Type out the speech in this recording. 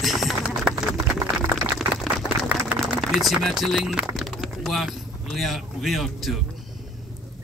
Mittimatalik-ᖑᐊᕆᐅᖅᑐᖅ.